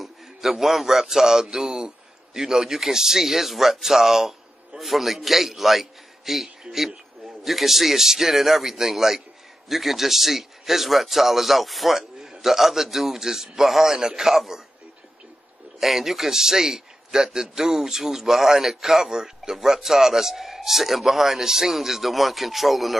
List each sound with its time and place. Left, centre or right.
0.0 s a man's voice: centre
15.8 s a man's voice: centre